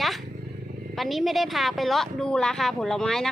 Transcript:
จ๊ะ วันนี้ไม่ได้พาไปเลาะดูราคาผลไม้นะ